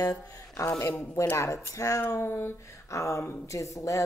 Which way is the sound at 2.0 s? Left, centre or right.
Left.